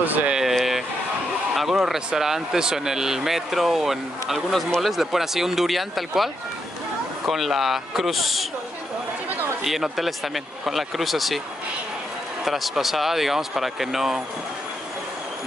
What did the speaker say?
De algunos restaurantes o en el metro o en algunos moles le ponen así un durian tal cual con la cruz, y en hoteles también con la cruz así traspasada, digamos, para que no.